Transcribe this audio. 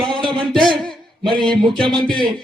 రావడం అంటే మరి ముఖ్యమంత్రి.